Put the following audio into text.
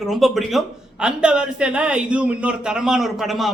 ரொம்ப பிடிக்கும். அந்த வரிசையில் இதுவும் இன்னொரு தரமான ஒரு படமாக.